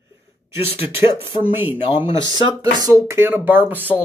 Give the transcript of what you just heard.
Just a tip from me. Now I'm going to set this old can of Barbasol